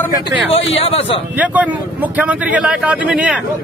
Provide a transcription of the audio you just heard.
करते हैं। वही है बस। ये कोई मुख्यमंत्री के लायक आदमी नहीं है।